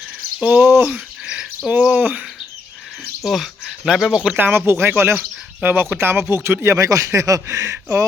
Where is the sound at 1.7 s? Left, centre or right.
Right.